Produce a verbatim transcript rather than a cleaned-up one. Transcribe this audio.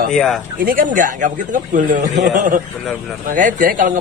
Iya. Ini kan nggak nggak begitu ngebul loh. Iya, benar-benar. Makanya biasanya kalau.